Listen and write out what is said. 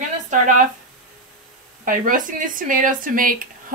We're going to start off by roasting these tomatoes to make